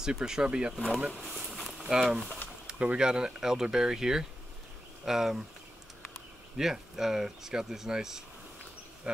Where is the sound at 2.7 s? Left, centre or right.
Centre.